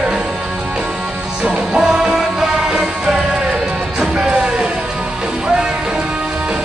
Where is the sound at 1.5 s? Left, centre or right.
Centre.